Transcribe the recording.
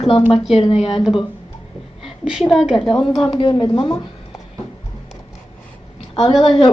Tıklanmak yerine geldi bu. Bir şey daha geldi. Onu tam görmedim ama. Arkadaşlar.